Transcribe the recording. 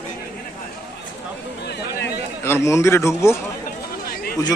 এখন মন্দিরে ঢুকবো, পুজো।